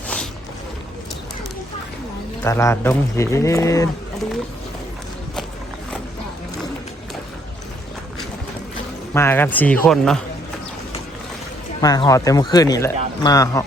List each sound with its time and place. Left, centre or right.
2.4 s a man's voice: centre
9.1 s a man's voice: centre
11.8 s a man's voice: centre